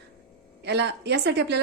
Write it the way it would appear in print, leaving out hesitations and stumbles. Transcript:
यासाठी आपल्याला.